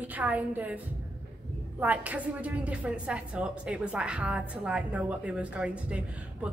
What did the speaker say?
We kind of, like, because we were doing different setups, it was like hard to like know what they was going to do. But